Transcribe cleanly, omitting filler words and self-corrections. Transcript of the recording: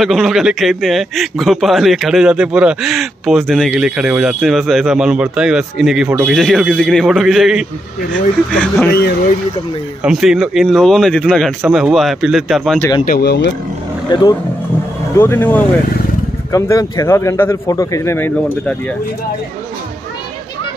हम लोग खाली कहते हैं गोपाल, ये खड़े जाते पूरा पोज देने के लिए खड़े हो जाते हैं। बस ऐसा मालूम पड़ता है कि बस इन्हीं की फोटो खींचेगी और किसी की नहीं फोटो खींचेगी। रोहित कम नहीं है, रोहित भी कम नहीं है। हमसे इन लोगों ने जितना घंटा समय हुआ है, पिछले 4-5-6 घंटे हुए होंगे या दो दिन हुए होंगे, कम से कम 6-7 घंटा सिर्फ फोटो खींचने में इन लोगों ने बिता दिया है।